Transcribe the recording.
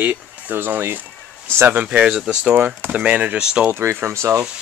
There was only 7 pairs at the store. The manager stole 3 for himself.